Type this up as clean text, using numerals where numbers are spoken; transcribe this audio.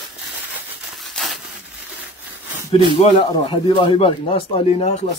Prix ولا أروع هذه، الله يبارك، ناس طالينا خلاص.